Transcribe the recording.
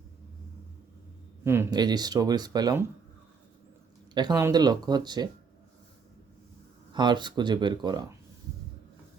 এই যে স্ট্রবেরিজ পেলাম। এখন আমাদের লক্ষ্য হচ্ছে হার্বস খুঁজে বের করা।